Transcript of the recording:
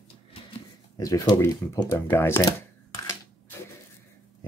is before we even put them guys in,